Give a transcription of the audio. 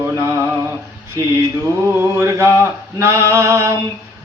না। শ্রী দুর্গা নাম।